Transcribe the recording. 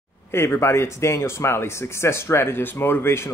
Hey everybody, it's Daniel Smiley, success strategist, motivational